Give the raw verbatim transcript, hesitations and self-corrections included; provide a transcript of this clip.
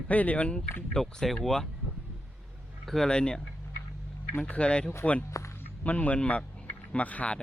เฮ้ยเดี๋ยวมันตกใส่หัว คืออะไรเนี่ย มันคืออะไรทุกคน มันเหมือนหมักหมักขาด.